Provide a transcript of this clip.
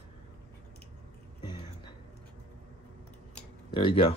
And there you go.